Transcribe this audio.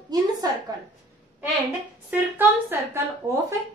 In circle and circumcircle of